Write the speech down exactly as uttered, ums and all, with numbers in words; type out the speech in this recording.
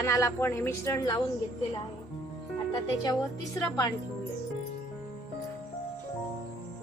पानाला पण हे मिश्रण लावून घेतलेलं आहे. आता त्याच्यावर तिसरं पान ठेवूया.